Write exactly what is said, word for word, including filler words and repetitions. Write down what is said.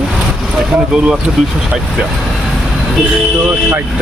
এখানে গরু আছে দুইশো ষাটটা। দুশো ষাটটা।